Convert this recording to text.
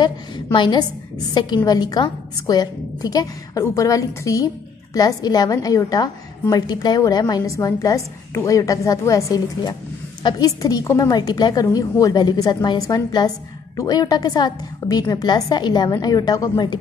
Minus second वाली का square, ठीक है। और ऊपर वाली 3 plus 11 iota multiply हो रहा है -1 प्लस 2 आयोटा के साथ, वो ऐसे ही लिख लिया। अब इस 3 को मैं मल्टीप्लाई करूंगी होल वैल्यू के साथ, -1 प्लस 2 आयोटा के साथ, और बीच में प्लस है 11 आयोटा को।